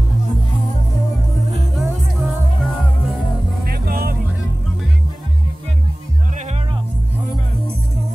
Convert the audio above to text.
Bare hør, da.